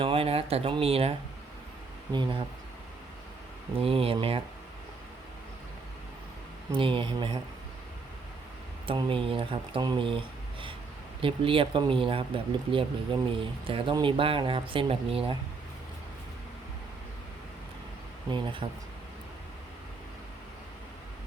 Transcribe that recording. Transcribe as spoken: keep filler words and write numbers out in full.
น้อยนะ แต่ต้องมีนะ นี่นะครับ นี่เห็นไหมครับ นี่เห็นไหมฮะ ต้องมีนะครับ ต้องมี เรียบๆก็มีนะครับ แบบเรียบๆเลยก็มี แต่ต้องมีบ้างนะครับ เส้นแบบนี้นะ นี่นะครับ